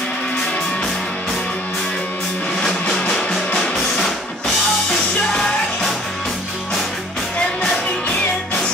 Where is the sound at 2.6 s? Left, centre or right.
Centre.